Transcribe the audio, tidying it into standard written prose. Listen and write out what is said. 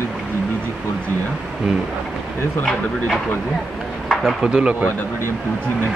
DG 4G. இது சொல்லுங்க, WDG 4G. நான் புது logo. WDM 2G.